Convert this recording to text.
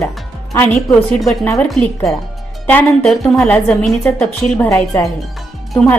आणि प्रोसीड बटनावर क्लिक करा. त्यानंतर तुम्हाला जमिनीचा तपशील भरायचा आहे. तुम्हाला.